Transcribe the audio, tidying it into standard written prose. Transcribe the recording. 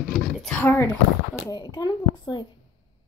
It's hard. Okay, it kind of looks like.